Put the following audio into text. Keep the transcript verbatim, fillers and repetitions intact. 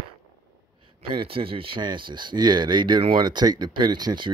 Penitentiary chances. Yeah, they didn't want to take the penitentiary.